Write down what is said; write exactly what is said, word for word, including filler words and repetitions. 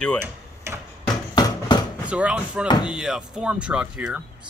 Do it. So we're out in front of the uh, form truck here.